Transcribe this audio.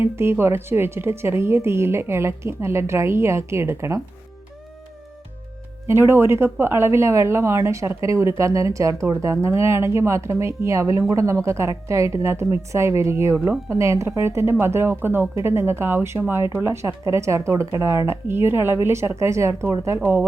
തീ കുറച്ച് വെച്ചിട്ട് ചെറിയ തീയിൽ ഇളക്കി നല്ല ഡ്രൈ ആക്കി എടുക്കണം. ഞാനിവിടെ 1 കപ്പ് അളവിലെ വെള്ളമാണ് ശർക്കര ഉരുക്കാൻ നേരം ചേർത്ത് കൊടുത്തത്. അങ്ങനെയാണെങ്കിൽ മാത്രമേ ഈ അവലും കൂടെ നമുക്ക് കറക്റ്റായിട്ട് ഇതിനകത്ത് മിക്സായി വരികയുള്ളൂ. അപ്പം നേന്ത്രപ്പഴത്തിന്റെ മധുരമൊക്കെ നോക്കിയിട്ട് നിങ്ങൾക്ക് ആവശ്യമായിട്ടുള്ള ശർക്കര ചേർത്ത് കൊടുക്കേണ്ടതാണ്. ഈ ഒരു അളവിൽ ശർക്കര ചേർത്ത് കൊടുത്താൽ ഓവർ